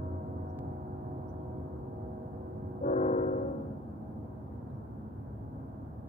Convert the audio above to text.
(no speech)